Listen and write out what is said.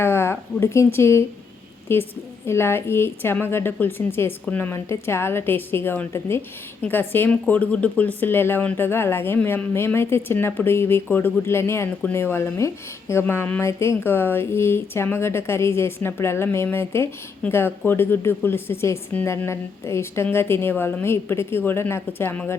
ఉడికించి ఇలా ఈ చామగడ్డ పులుసుని చేసుకున్నామంటే చాలా టేస్టీగా ఉంటుంది. ఇంకా సేమ్ కోడిగుడ్డు పులుసులు ఎలా ఉంటుందో అలాగే మేమైతే చిన్నప్పుడు ఇవి కోడిగుడ్లని అనుకునే వాళ్ళమే. ఇంకా మా అమ్మ అయితే ఇంకా ఈ చామగడ్డ కర్రీ చేసినప్పుడల్లా మేమైతే ఇంకా కోడిగుడ్డు పులుసు చేసిందన్న ఇష్టంగా తినేవాళ్ళము. ఇప్పటికీ కూడా నాకు చామగడ్డ.